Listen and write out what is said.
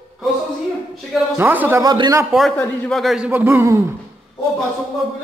Caiu sozinho. Achei que era você. Nossa, eu tava abrindo a porta ali devagarzinho. Pô, passou um bagulho.